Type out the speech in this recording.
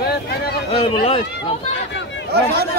এই বলাই।